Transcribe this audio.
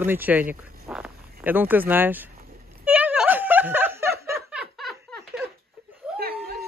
Чайник. Я думал, ты знаешь.